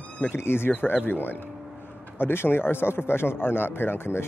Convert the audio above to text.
To make it easier for everyone. Additionally, our sales professionals are not paid on commission.